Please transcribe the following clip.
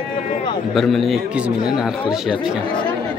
1 million 200 mingdan narx qilishyapti ekan.